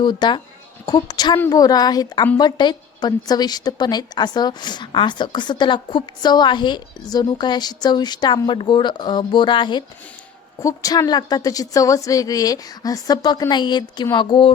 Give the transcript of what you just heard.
होता. खूप छान बोरं आहेत, आंबट आहेत पण चविष्ट पण आहेत. असं असं कसं त्याला खूप चव आहे, जणू काय अशी चविष्ट आंबट गोड बोरं आहेत. खूप छान लागतात, त्याची चवच वेगळी आहे. सपक नाही आहेत किंवा गोड.